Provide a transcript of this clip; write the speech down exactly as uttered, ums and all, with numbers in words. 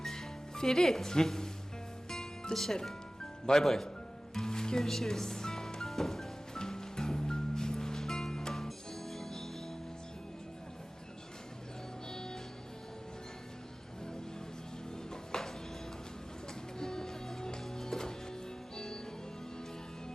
Ferit. Hı? Dışarı. Bay bay. Görüşürüz.